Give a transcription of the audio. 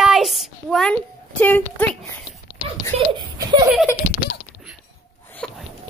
Guys, 1, 2, 3.